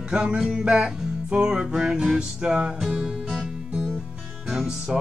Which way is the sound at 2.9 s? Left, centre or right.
Centre.